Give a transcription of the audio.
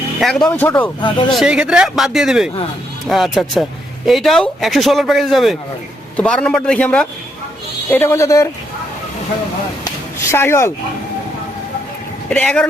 একদমই ছোট, সেই ক্ষেত্রে বাদ দিয়ে দিবে। আচ্ছা আচ্ছা, এইটাও 116-র প্যাকেজে যাবে। তো 12 নম্বরটা দেখি আমরা। এটা কোন জাতের? শাহিওয়াল। এটা 11।